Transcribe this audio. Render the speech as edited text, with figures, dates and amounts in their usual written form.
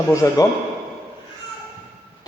Bożego.